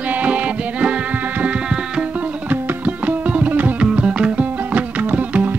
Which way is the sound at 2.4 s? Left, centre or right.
Right.